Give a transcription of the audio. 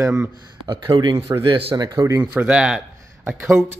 Them a coating for this and a coating for that. I coat